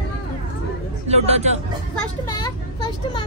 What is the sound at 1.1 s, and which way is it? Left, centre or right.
Speech, centre.